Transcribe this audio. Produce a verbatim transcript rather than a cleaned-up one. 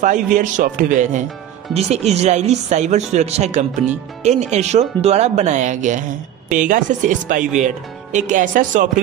Spyware software है जिसे Israeli cyber सुरक्षा company N S O द्वारा बनाया गया है। पेगासस स्पाईवेयर एक ऐसा सॉफ्टवेयर।